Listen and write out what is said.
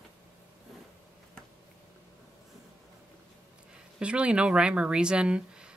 There's really no rhyme or reason.